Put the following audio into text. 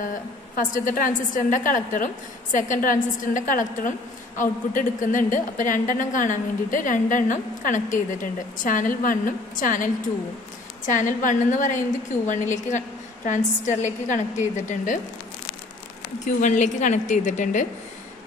ഫസ്റ്റത്തെ ട്രാൻസിസ്റ്ററിന്റെ കളക്ടറും സെക്കൻഡ് ട്രാൻസിസ്റ്ററിന്റെ കളക്ടറും ഔട്ട്പുട്ട് എടുക്കുന്നുണ്ട്. അപ്പോൾ രണ്ടെണ്ണം കാണാൻ വേണ്ടിയിട്ട് രണ്ടെണ്ണം കണക്ട് ചെയ്തിട്ടുണ്ട്, ചാനൽ 1ഉം ചാനൽ 2ഉം. ചാനൽ 1 എന്ന് പറയുന്നത് Q1-ലേക്ക് ട്രാൻസിസ്റ്ററിലേക്ക് കണക്ട് ചെയ്തിട്ടുണ്ട്, Q1-ലേക്ക് കണക്ട് ചെയ്തിട്ടുണ്ട്.